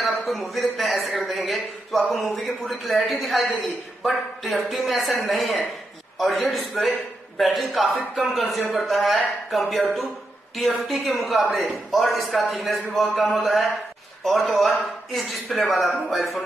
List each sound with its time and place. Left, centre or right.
0.0 s a man's voice: centre
6.7 s a man's voice: centre
7.3 s speech: centre